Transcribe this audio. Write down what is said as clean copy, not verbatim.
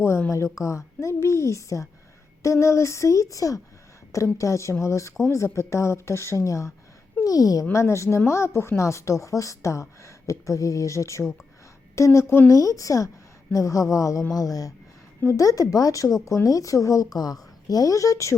Малюка, не бійся. Ти не лисиця? Тремтячим голоском запитала пташеня. Ні, в мене ж немає пухнастого хвоста, відповів їжачок. Ти не куниця? Не вгавало мале. Ну, де ти бачила куницю в голках? Я їжачок.